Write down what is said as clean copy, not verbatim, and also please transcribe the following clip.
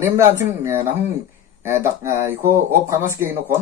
Nimna an·ching nang iko off ka·na sike nokon.